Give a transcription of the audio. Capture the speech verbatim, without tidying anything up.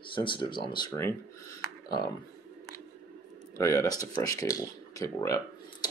Sensitives on the screen. Um, oh yeah, that's the fresh cable, cable wrap.